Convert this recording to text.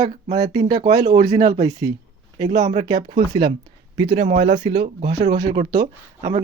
মানে তিনটা coil original পাইছি। এগুলো আমরা ক্যাপ খুলছিলাম, ভিতরে ময়লা ছিল, ঘষের ঘষের করতো। আমরা।